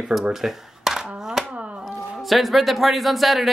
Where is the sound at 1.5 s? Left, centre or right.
Right.